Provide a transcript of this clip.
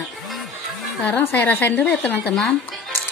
Sekarang saya rasain dulu ya teman-teman.